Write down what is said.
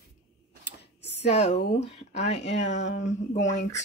So I am going